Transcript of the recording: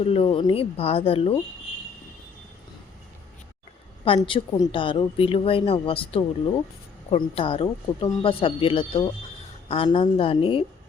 లోని బాధలు పంచుకుంటారు. విలువైన వస్తువులు కొంటారు. కుటుంబ సభ్యులతో ఆనందాన్ని.